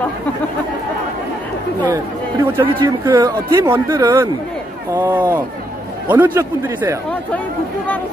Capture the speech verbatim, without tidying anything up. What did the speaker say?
예. 그리고 저기 지금 그 어, 팀원들은 네. 어, 어느 지역 분들이세요? 어, 저희 북부방.